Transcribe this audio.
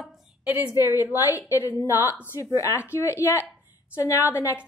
It is very light. It is not super accurate yet. So now the next